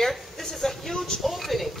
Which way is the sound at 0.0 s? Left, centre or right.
Centre.